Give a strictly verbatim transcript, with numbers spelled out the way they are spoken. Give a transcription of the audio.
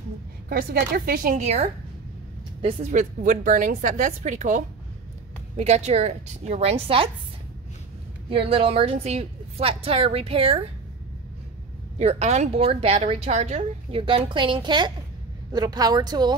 Of course, we got your fishing gear. This is wood burning set. That's pretty cool. We got your, your wrench sets, your little emergency flat tire repair, your onboard battery charger, your gun cleaning kit, little power tool.